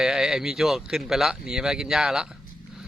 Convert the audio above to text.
ไอ้มีโชคขึ้นไปละหนีไปกินหญ้าละ